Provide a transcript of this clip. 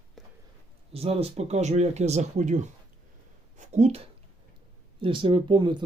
Зараз покажу, як я заходжу в кут. Якщо ви пам'ятаєте,